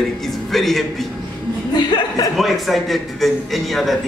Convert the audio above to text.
Is very happy. He's more excited than any other thing.